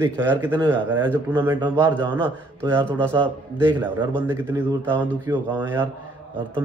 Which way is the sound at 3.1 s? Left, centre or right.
Centre.